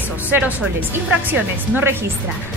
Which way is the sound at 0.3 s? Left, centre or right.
Right.